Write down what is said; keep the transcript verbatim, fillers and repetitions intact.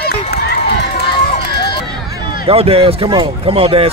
Go, Dash. Come on. Come on, Dash.